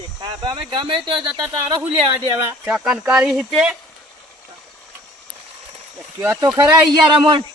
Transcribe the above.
હા, પણ અમે ગમે તે જતા, તારો શું લેવા દેવા? ચકન કરી રીતે કયો તો ખરા યાર અમન.